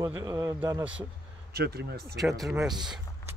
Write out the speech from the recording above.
Danas 4 meseca. 4 meseca.